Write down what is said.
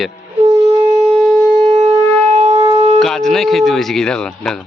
কাজ নাই, খেতে বসে কি দেখো দেখো।